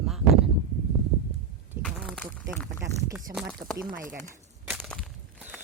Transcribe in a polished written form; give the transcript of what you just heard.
มะกันนะเนาะ ที่เขาตกแต่งประดับคริสต์มาสกับปีใหม่กัน